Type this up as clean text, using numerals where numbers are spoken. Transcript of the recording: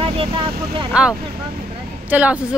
आओ चलो, आओ सुसु।